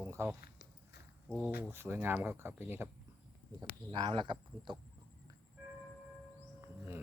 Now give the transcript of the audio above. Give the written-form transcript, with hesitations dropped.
ของเขา โอ้สวยงามครับครับปีนี้ครับ นี่ครับมีน้ำแล้วครับฝนตก